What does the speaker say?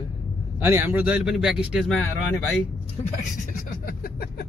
अनि हाम्रो जहिले पनि ब्याक स्टेजमा रहने भाइ।